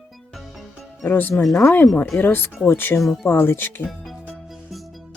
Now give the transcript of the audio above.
Розминаємо і розкочуємо палички.